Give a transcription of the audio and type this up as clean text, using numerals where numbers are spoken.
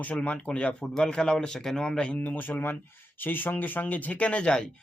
মুসলমান, কোনো জায়গায় ফুটবল খেলা হলে সেখানেও আমরা হিন্দু মুসলমান। সেই সঙ্গে সঙ্গে যেখানে যাই।